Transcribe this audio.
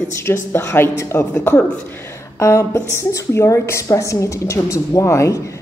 It's just the height of the curve. But since we are expressing it in terms of y,